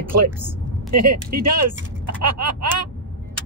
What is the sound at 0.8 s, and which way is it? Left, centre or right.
Speech, right.